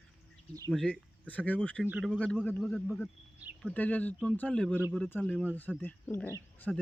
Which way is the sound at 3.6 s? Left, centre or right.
Centre.